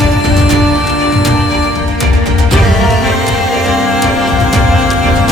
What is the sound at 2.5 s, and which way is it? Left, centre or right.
Music, centre.